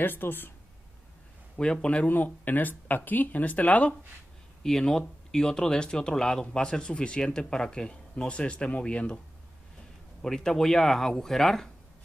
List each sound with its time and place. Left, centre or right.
0.0 s speech: left
1.6 s speech: centre
2.0 s speech: left
4.6 s speech: centre
10.2 s speech: centre